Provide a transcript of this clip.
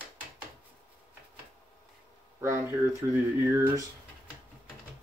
Round here through the ears.